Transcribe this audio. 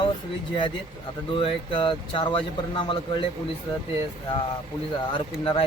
सगळी जिहादी आहेत. आता 4 वाजेपर्यंत आम्हाला कळले पोलीस ते पोलीस आरोपींना.